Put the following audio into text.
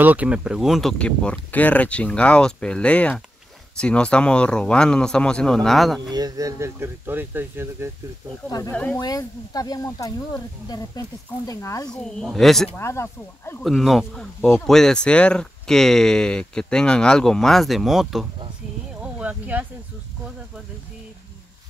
Lo que me pregunto, que por qué rechingados pelea, si no estamos robando, no estamos haciendo nada. Y es del territorio, está diciendo que es territorio. Tal vez como es, está bien montañudo, de repente esconden algo, motos robadas o algo. No, o puede ser que tengan algo más de moto. Sí, o aquí hacen sus cosas, por decir.